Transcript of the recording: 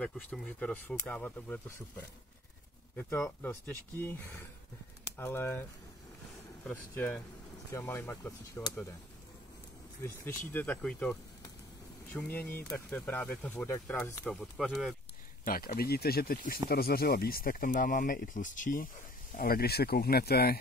Tak už to můžete rozfoukávat a bude to super. Je to dost těžký, ale prostě s těma malýma klacíčkama to jde. Když slyšíte takový to šumění, tak to je právě ta voda, která se z toho odpařuje. Tak a vidíte, že teď už se to rozvařilo víc, tak tam dáváme i tlustší, ale když se kouknete,